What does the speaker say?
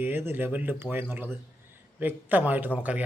ഏത് ലെവലിൽ പോയെന്നുള്ളത് വ്യക്തമായിട്ട് നമുക്കറിയാം.